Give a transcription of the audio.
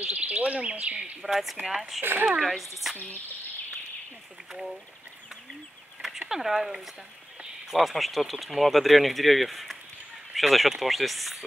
Же поле, можно брать мяч и играть с детьми. Ну, футбол. Вообще понравилось, да. Классно, что тут много древних деревьев. Вообще за счет того, что здесь